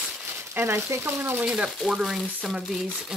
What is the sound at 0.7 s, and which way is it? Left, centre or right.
Speech, right.